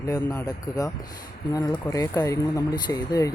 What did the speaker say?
നടക്കുക, അങ്ങനെയുള്ള കുറേ കാര്യങ്ങൾ നമ്മൾ ചെയ്തു.